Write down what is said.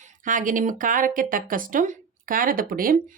ಹಾಗೆ ನಿಮ್ಮ ಖಾರಕ್ಕೆ ತಕ್ಕಷ್ಟು ಖಾರದ ಪುಡಿ.